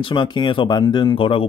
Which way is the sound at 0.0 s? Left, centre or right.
Centre.